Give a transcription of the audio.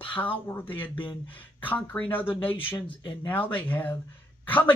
power. They had been conquering other nations, and now they have come